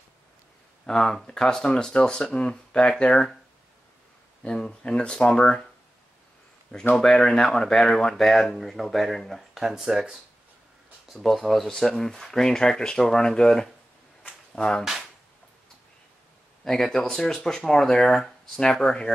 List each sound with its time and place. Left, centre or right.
0.8 s speech: centre
4.4 s speech: centre
7.0 s speech: centre
9.5 s speech: centre
11.2 s speech: centre
16.6 s speech: centre